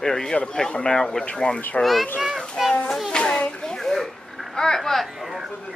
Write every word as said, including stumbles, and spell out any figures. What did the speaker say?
Here, you gotta pick them out which one's hers. Okay. All right, what?